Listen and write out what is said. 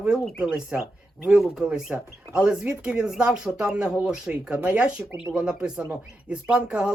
Вилупилися, вилупилися. Але звідки він знав, що там не голошийка? На ящику було написано «Іспанка.